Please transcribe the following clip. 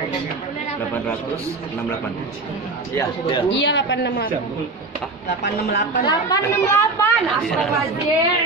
868. Iya, iya. Iya, 868. 868. 868. Astagfirullahaladzim.